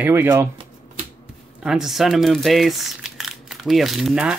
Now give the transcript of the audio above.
Here we go. On to Sun and Moon base. We have not